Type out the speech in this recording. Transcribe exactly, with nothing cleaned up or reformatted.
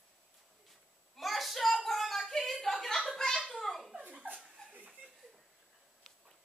Marsha, where are my keys? Go get out the bathroom.